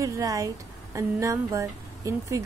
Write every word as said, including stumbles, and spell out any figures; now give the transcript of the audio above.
Write a number in figure.